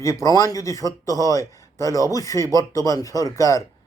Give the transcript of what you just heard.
প্রমাণ যদি সত্য হয়, তাহলে অবশ্যই বর্তমান সরকার।